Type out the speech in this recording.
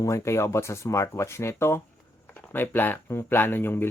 Kayo about sa smartwatch nito, kung plano nyong bilhin.